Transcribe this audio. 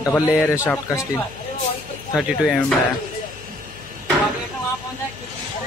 Double layer है shaft का steel, 32 mm dia.